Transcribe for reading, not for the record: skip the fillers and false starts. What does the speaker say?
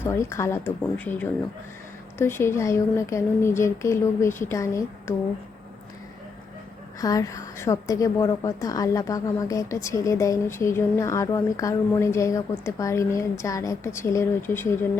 Sorry খালাতো বোন, সেই জন্য। তো সে যাই হোক না কেন, নিজেরকেই লোক বেশি টানে। তো আর সবথেকে বড় কথা, আল্লাহ পাক আমাকে একটা ছেলে দেয়নি, সেই জন্য আরও আমি কারোর মনে জায়গা করতে পারিনি। যার একটা ছেলে রয়েছে সেই জন্য।